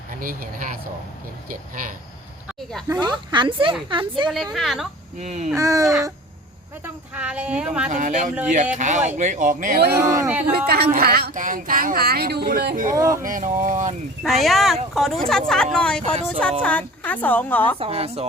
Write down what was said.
อันนี้เห็น52เห็น75 อีกอ่ะ ไหนหันสิหันสิ นี่ก็เลข5เนาะ อืม เออ ไม่ต้องทาแล้ว ไม่ต้อง มา ทาแล้ว เต็มๆเลย เหยียดขา แดงด้วย ออกเลยออกแน่นอน แน่นอน กลางขา กลางขาให้ดูเลย ออกแน่นอน ไหนอะขอดูชัดๆหน่อย ขอดูชัดๆ52เหรอ 52